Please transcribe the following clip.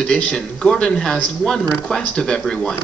Edition, Gordon has one request of everyone.